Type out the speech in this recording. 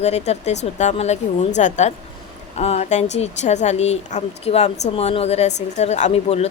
वगैरे तर ते स्वतः आम्हाला घेऊन जातात. त्यांची इच्छा झाली किंवा आमचं मन वगैरे असेल तर आम्ही बोललो.